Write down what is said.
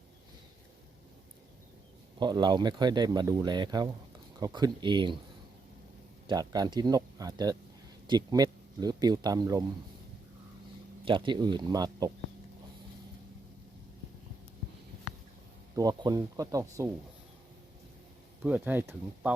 เพราะเราไม่ค่อยได้มาดูแลเขาเขาขึ้นเอง จากการที่นกอาจจะจิกเม็ดหรือปลิวตามลม จากที่อื่นมาตก ตัวคนก็ต้องสู้ เพื่อให้ถึงเป้า